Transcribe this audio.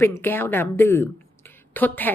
เป็นแก้วน้ำดื่ม ทดแทน